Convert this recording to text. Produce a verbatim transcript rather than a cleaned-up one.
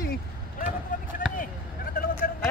Wala pa tumabig sa kanya eh. Nakadalawang ganun.